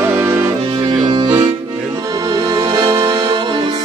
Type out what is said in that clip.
Živio.